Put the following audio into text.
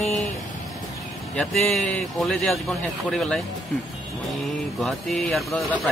ইয়াতে কলেজীয়া জীৱন শেষ কৰি পেলাই মই গুৱাহাটী এয়াৰপৰ্টত এটা।